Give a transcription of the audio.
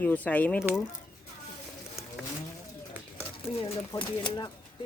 อยู่ใสไม่รู้ เนี่ยเราพอดีแล้ว